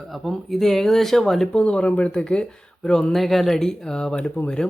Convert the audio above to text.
അപ്പം ഇത് ഏകദേശം വലിപ്പം എന്ന് പറയുമ്പോഴത്തേക്ക് ഒരു 1.25 അടി വലിപ്പം വരും.